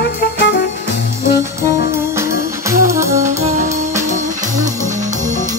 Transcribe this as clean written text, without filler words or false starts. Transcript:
(no speech)